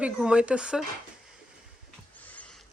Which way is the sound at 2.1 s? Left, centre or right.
Centre.